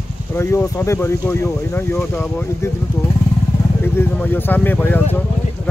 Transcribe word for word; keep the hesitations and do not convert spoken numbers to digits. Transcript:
र यो सधैँभरिको यो होइन, यो त अब एक दुई दिनको हो, एक दुई दिनमा यो साम्य भइहाल्छ।